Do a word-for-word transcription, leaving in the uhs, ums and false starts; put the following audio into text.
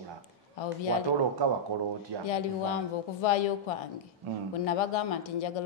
Awo byali Watoloka, wakola otya? Byali biwanvu okuvaayo kwange. Bwe nabagamba nti njagala.